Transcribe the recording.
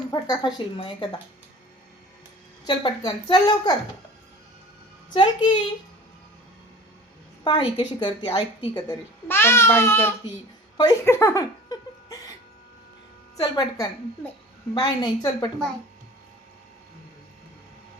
फटका खाशील मग एखादा. चल पटकन, चल लवकर, चल की. पाही कशी करते, ऐकती का तरी? पण बाई करती. हो इकडं. चल पटकन. बाय नाही, चल पटकन.